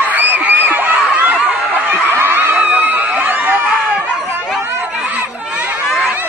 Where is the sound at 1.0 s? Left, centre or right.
Right.